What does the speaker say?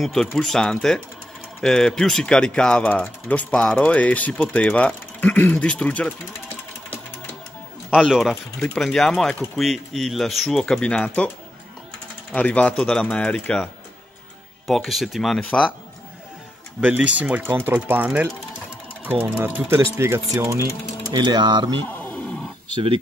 Il pulsante, più si caricava lo sparo e si poteva distruggere più. Allora, riprendiamo, ecco qui il suo cabinato, arrivato dall'America poche settimane fa. Bellissimo il control panel con tutte le spiegazioni e le armi. Se vi